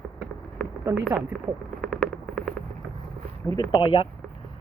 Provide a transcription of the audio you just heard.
ต้นที่36อันนี้เป็นตอยักษ์